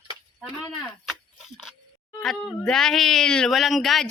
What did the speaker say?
Tama na. At dahil walang gadget,